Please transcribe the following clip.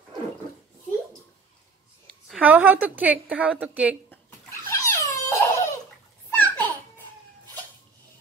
See? How to kick? How to kick? Stop it!